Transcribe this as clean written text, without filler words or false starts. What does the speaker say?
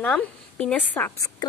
പിന്നെ സബ്സ്ക്രൈബ്.